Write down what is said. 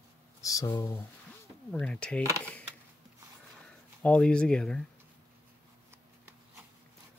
So we're going to take all these together.